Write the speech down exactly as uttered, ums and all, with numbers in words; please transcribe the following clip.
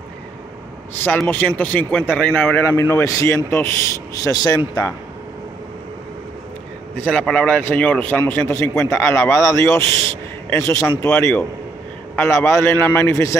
Salmo ciento cincuenta, Reina Valera mil novecientos sesenta. Dice la palabra del Señor, Salmo ciento cincuenta: alabad a Dios en su santuario, alabadle en la magnificencia.